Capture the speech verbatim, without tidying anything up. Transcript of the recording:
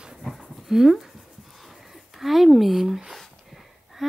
Hmm? Hi, Mim.